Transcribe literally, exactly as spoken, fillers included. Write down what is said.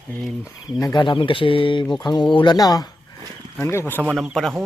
Eh, inaga namin kasi mukhang uulan na. Ayan guys, masama ng panahon.